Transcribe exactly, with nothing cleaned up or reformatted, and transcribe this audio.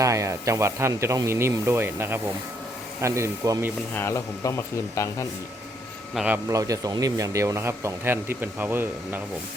ได้อะจังหวัดท่านจะต้องมีนิ่มด้วยนะครับผม อันอื่นกลัวมีปัญหาแล้วผมต้องมาคืนตังค์ท่านอีก นะครับ เราจะส่งนิ่มอย่างเดียวนะครับสองแท่นที่เป็น power นะครับผม